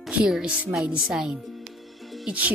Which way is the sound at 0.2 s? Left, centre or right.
Centre.